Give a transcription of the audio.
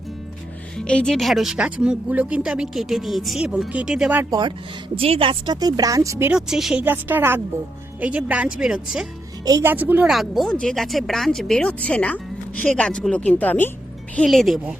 এই যে ঢ্যাঁড়স গাছ, মুখগুলো কিন্তু আমি কেটে দিয়েছি এবং কেটে দেওয়ার পর যে গাছটাতে ব্রাঞ্চ বেরোচ্ছে সেই গাছটা রাখবো। এই যে ব্রাঞ্চ বেরোচ্ছে এই গাছগুলো রাখবো, যে গাছে ব্রাঞ্চ বেরোচ্ছে না সে গাছগুলো কিন্তু আমি ফেলে দেব।